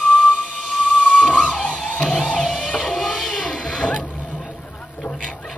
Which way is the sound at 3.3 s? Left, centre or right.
Centre.